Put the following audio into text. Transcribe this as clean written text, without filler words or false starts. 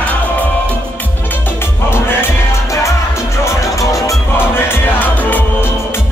Pobre diabla, llora por un pobre diablo.